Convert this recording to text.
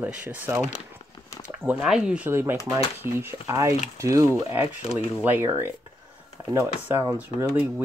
Delicious. So when I usually make my quiche, I do actually layer it. I know it sounds really